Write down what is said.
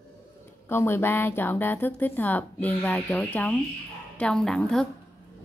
Câu 13, chọn đa thức thích hợp, điền vào chỗ trống trong đẳng thức.